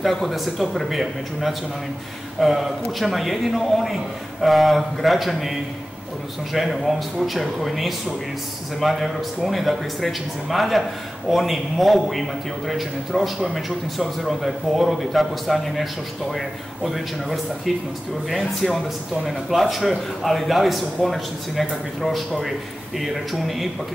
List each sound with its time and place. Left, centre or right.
0.0 s a man's voice: centre